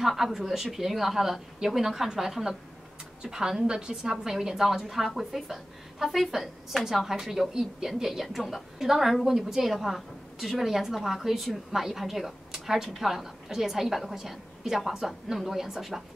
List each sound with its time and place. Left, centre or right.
0.0 s a woman's voice: centre